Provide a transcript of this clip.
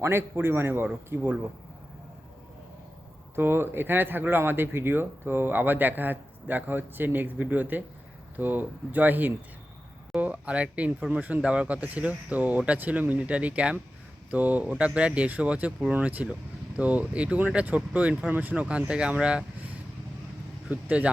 অনেক পরিমাণে বড়, কি বলবো। তো এখানে থাকলো আমাদের ভিডিও। তো আবার দেখা দেখা হচ্ছে নেক্সট ভিডিওতে। তো জয় হিন্দ। তো আর একটা ইনফরমেশন দেওয়ার কথা ছিল, তো ওটা ছিল মিলিটারি ক্যাম্প। তো ওটা প্রায় 150 বছর পুরনো ছিল। তো এইটুকুন একটা ছোট্ট ইনফরমেশন ওখান থেকে আমরা সূত্রে।